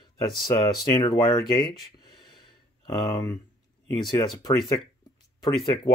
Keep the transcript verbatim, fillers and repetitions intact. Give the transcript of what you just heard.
That's uh, standard wire gauge. Um, you can see that's a pretty thick, pretty thick wire.